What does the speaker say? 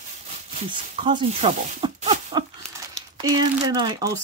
He's causing trouble. And then I also